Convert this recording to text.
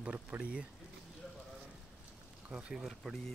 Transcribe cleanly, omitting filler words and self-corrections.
बर्फ़ पड़ी है, काफ़ी बर्फ़ पड़ी है।